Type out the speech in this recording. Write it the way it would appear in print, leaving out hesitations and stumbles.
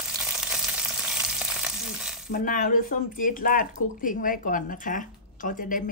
มะนาวหรือส้มจี๊ดราดคลุกทิ้งไว้ก่อนนะคะ เขาจะได้ไม่